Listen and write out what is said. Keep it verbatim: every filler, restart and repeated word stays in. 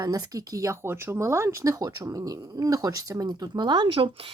Наскільки я хочу меланж, не хочу мені, не хочеться мені тут меланжу.